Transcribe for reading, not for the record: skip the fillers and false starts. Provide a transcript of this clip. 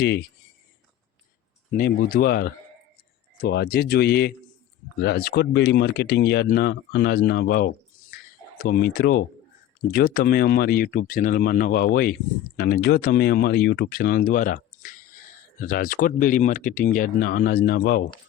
ને બુધવાર. તો આજે જોઈએ રાજકોટ બેડી માર્કેટિંગ યાર્ડના અનાજના ભાવ. તો મિત્રો, જો તમે અમારી યુટ્યુબ ચેનલમાં નવા હોય અને જો તમે અમારી યુટ્યુબ ચેનલ દ્વારા રાજકોટ બેડી માર્કેટિંગ યાર્ડના અનાજના ભાવ.